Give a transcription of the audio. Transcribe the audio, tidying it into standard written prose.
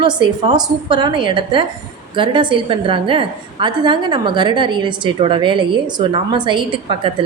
சேஃபாக சூப்பரான இடத்த கருடா சேல் பண்ணுறாங்க. அதுதாங்க நம்ம கருடா ரியல் எஸ்டேட்டோட வேலையே. ஸோ நம்ம சைட்டுக்கு பக்கத்தில்.